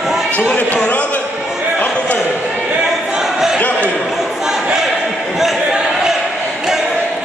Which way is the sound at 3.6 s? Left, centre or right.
Left.